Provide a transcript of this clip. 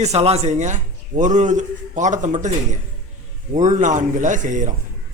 சலாம் செய்யுங்க. ஒரு பாடத்தை மட்டும் செய்யுங்க. உள் நான்கில் செய்கிறோம்.